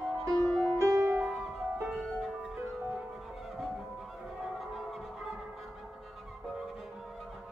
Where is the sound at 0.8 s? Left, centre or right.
Right.